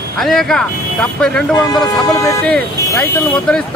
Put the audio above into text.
అనేక 7200 సభలు పెట్టి రైతులను ఉద్ధరిస్తారు.